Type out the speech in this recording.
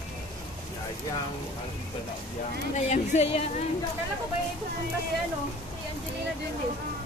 Sayang, ang iba na yang. Sayang, sayang. Kala ko ba pupunta si ano, si Angelina Jolie?